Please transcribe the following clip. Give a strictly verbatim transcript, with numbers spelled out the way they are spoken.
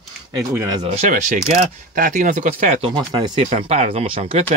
Egy ugyanezzel a sebességgel, tehát én azokat fel tudom használni szépen párhuzamosan kötve.